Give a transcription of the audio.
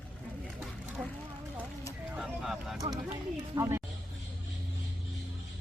สร้างภาพน่าดูเลย